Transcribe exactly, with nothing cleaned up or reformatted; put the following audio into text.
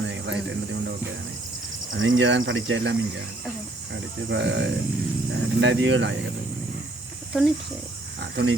Right, எண்பத்தி மூணு, okay தானே. அது இங்கே தான் படித்த, எல்லாம் இங்கே தான் படித்து இப்போ ரெண்டாயிரத்தி ஏழு ஆகிய. தொண்ணூற்றி ஏழு. ஆ, தொண்ணூற்றி.